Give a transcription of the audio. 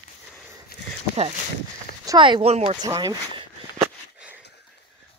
Okay, try one more time.